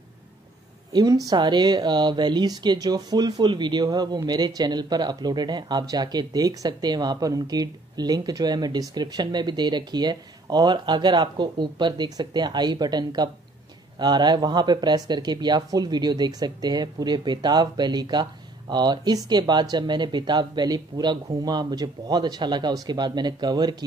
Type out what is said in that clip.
उन सारे वैलीज़ के जो फुल वीडियो है वो मेरे चैनल पर अपलोडेड है, आप जाके देख सकते हैं। वहाँ पर उनकी लिंक जो है मैं डिस्क्रिप्शन में भी दे रखी है, और अगर आपको ऊपर देख सकते हैं आई बटन का आ रहा है, वहाँ पे प्रेस करके भी आप फुल वीडियो देख सकते हैं पूरे बेताब वैली का। और इसके बाद जब मैंने बेताब वैली पूरा घूमा, मुझे बहुत अच्छा लगा। उसके बाद मैंने कवर किया।